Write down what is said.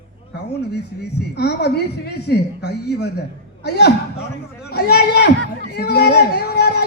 Gown வீசி வீசி. ஆமா, வீசி வீசி. கை வருது. ஐயா ஐயா ஐயா, நீ வராரு, நீ வராரு.